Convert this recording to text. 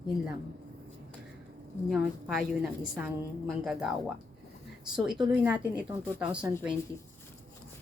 Yun lang. Yun yung payo ng isang manggagawa. So, ituloy natin itong 2020.